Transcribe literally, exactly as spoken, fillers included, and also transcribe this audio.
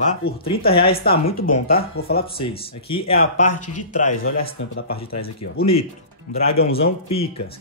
Por trinta reais tá muito bom, tá? Vou falar pra vocês. Aqui é a parte de trás, olha a estampa da parte de trás aqui, ó. Bonito. Um dragãozão pica.